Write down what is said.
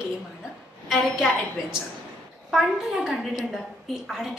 ഗെയിമാണ് അരക്ക അഡ്വഞ്ചർ. പണ്ട് ഞാൻ കണ്ടിട്ടുണ്ട് ഈ അടയ്ക്ക.